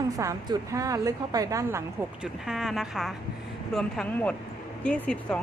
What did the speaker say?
3.5 ลึกเข้าไปด้านหลัง 6.5 นะคะ รวมทั้งหมด 22.